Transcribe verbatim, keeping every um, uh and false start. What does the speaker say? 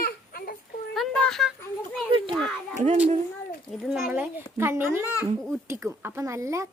എന്താ? ഇതെന്ത്? ഇത് നമ്മളെ കണ്ണിന് ഊറ്റിക്കും, അപ്പൊ നല്ല.